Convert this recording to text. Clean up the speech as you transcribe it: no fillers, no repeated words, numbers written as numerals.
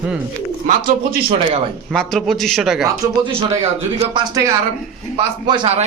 মাত্র 2500 টাকা ভাই। মাত্র 2500 টাকা। মাত্র 2500 টাকা। যদি কেউ 5 টাকা আর 5 পয়সা।